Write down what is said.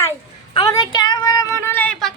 আমাদের ক্যামেরা মনে হলো এই।